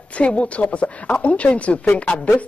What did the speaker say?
Tabletop. I'm trying to think at this